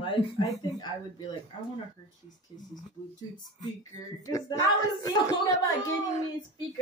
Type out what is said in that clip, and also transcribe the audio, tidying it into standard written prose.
Life, I think I would be like, I want a Hershey's Kisses Bluetooth speaker. Because I was thinking about getting me a speaker.